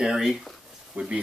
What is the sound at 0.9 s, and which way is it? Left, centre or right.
Speech, right.